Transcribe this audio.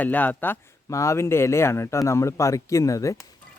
അല്ലാത്ത മാവിന്റെ ഇലയാണ് കേട്ടോ നമ്മൾ പറിക്കുന്നത്.